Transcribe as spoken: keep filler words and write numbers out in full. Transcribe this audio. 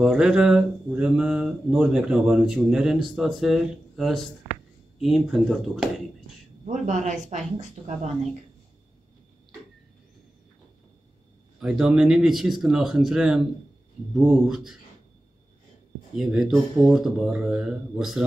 Բառերը ուրեմն նոր մեկնաբանություններ են ստացել ըստ իմ փնտրտուքների մեջ։ Ո՞ր բառը այս պահին կստուգաբանեք։ Այդ ամենի միջից կնախընտրեմ բուրդ եւ հետո պորտ բառը, որ սրա։